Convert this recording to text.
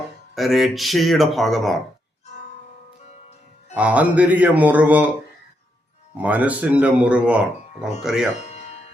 രക്ഷയുടെ ഭാഗമാണ്. ആന്തരിക മുറിവ് മനസ്സിന്റെ മുറിവാണ്, നമുക്കറിയാം.